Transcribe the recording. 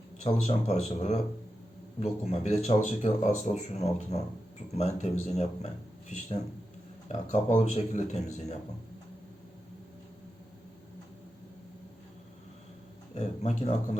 Çalışan parçalara dokunma. Bir de çalışırken asla suyun altına tutmayın, temizliğini yapmayın. Fişten, yani kapalı bir şekilde temizliğini yapın. Evet, makine hakkında.